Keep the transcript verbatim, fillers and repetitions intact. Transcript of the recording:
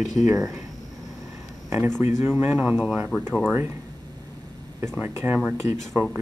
Here. And if we zoom in on the laboratory, if my camera keeps focusing,